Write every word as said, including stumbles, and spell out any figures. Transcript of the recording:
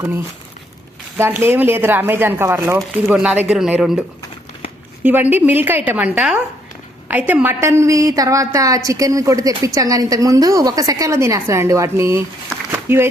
దాంట్లో ఏమి లేదురా అమెజాన్ కవర్లో. ఇదిగో నా దగ్గర ఉన్నాయి రెండు. ఇవండి మిల్క్ ఐటమ్ అంట. అయితే మటన్వి తర్వాత చికెన్వి కూడా తెప్పించాం, కానీ ఇంతకుముందు ఒక సెకండ్లో తినేస్తానండి వాటిని. ఇవైతే.